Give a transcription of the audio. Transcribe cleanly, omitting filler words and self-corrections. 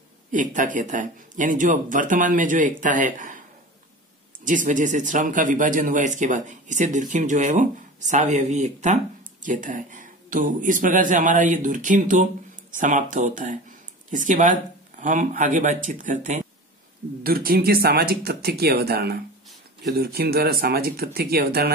एकता कहता है। यानी जो वर्तमान में जो एकता है, जिस वजह से श्रम का विभाजन हुआ इसके बाद, इसे दुर्खीम जो है वो सावयवी एकता कहता है। तो इस प्रकार से हमारा ये दुर्खीम तो समाप्त होता है। इसके बाद हम आगे बातचीत करते हैं दुर्खीम के सामाजिक तथ्य की अवधारणा। जो दुर्खीम द्वारा सामाजिक तथ्य की अवधारणा।